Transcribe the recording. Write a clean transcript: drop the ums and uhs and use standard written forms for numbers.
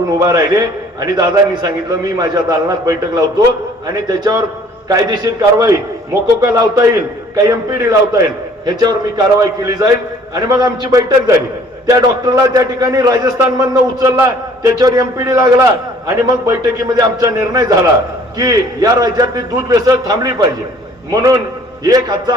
उभा राहिले आणि दादांनी सांगितलं, मी माझ्या दालनात बैठक लावतो आणि त्याच्यावर कायदेशीर कारवाई मोकोका लावता येईल का एमपीडी लावता येईल, ह्याच्यावर मी कारवाई केली जाईल. आणि मग आमची बैठक झाली. त्या डॉक्टरला त्या ठिकाणी राजस्थानमधनं उचलला, त्याच्यावर एमपीडी लागला आणि मग बैठकीमध्ये आमचा निर्णय झाला की या राज्यातली दूध भेसळ थांबली पाहिजे, म्हणून 1000.